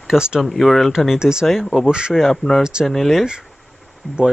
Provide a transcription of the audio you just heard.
Custom ইউআরএলটা নিতে চাই। অবশ্যই আপনার চ্যানেলের।